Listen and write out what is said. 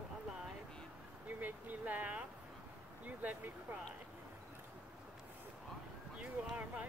Alive. You make me laugh. You let me cry. You are my